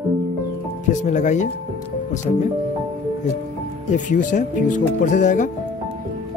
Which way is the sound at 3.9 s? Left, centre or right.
Left.